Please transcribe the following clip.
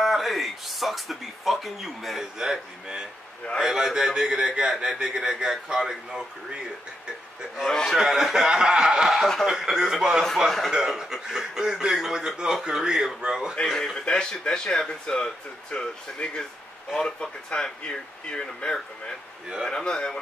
Hey, sucks to be fucking you, man. Exactly, man. Yeah, hey, like that nigga that got caught in North Korea. Oh, trying to this motherfucker. This nigga went to North Korea, bro. Hey, man, but that shit happens to niggas all the fucking time here in America, man. Yeah. And I'm not. And when